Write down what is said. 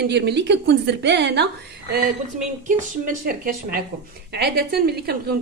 ندير ملي كنكون زربانه، قلت ما يمكنش ما نشاركهاش معكم. عادة ملي كنبغيو.